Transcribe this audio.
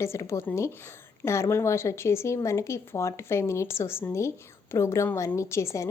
సరిపోతుంది. Normal wash వచ్చేసి మనకి 45 మినిట్స్ వస్తుంది. ప్రోగ్రామ్ 1 ఇచ్చేసాను.